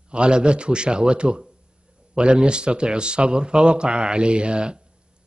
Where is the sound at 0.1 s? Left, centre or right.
Right.